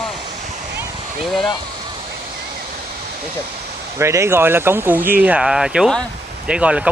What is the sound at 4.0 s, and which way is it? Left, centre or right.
Speech, centre.